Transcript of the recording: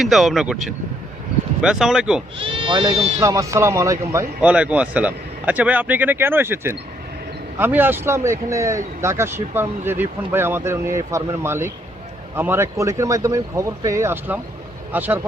চিন্তা ভাবনা করছেন। ভাই আসসালামু আলাইকুম। ওয়ালাইকুম সালাম, আসসালামু আলাইকুম ভাই। ওয়ালাইকুম আসসালাম। আচ্ছা ভাই, আপনি এখানে কেন এসেছেন? আমি আসলাম এখানে ঢাকা শিপ ফার্ম যে রিপন ভাই আমাদের, উনি এই ফার্মের মালিক। আমার এক কলিগের মাধ্যমে আমি খবর পেয়ে আসলাম। আসার পর।